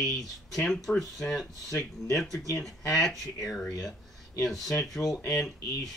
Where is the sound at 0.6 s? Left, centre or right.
Centre.